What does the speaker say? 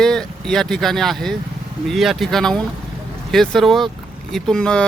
हे या ठिकाणी आहे. म्हणजे या ठिकाणाहून हे सर्व इथून.